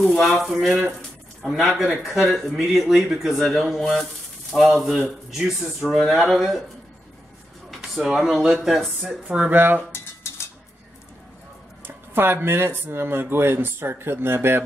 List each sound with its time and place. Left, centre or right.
0.0 s speech: centre
7.7 s speech: centre
9.5 s speech: right
9.9 s a sound: left
11.8 s speech: right